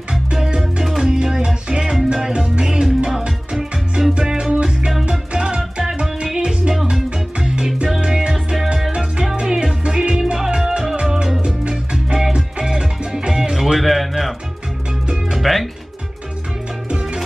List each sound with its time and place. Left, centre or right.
0.1 s music: centre
8.9 s music: right
13.7 s music: centre
15.3 s music: centre